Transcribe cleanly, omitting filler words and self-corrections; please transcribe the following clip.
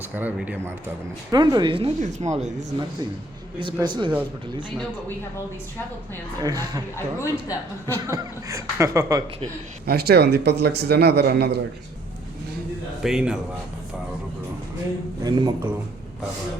ಗೋಸ್ಕರ ವಿಡಿಯೋ ಮಾಡ್ತಾ ಇದ್ದೀನಿ. Don't worry, it's not, it's small, it's nothing. It's special hospital, it's I know, but we have all these travel plans and I ruined them. Okay, ಅಷ್ಟೇ. ಒಂದು 20 ಲಕ್ಷ ಜನ ಅದಾರ ಅನ್ನೋದ್ರಾಗ. Pine ಅಲ್ವಾ ಪಾಪ ಅವ್ರಿಗೂ, ಹೆಣ್ಣು ಮಕ್ಕಳು ಪಾಪ.